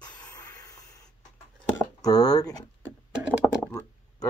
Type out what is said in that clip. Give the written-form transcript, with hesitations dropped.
Berg.